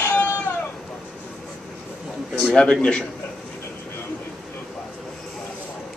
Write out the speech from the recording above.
Okay, we have ignition.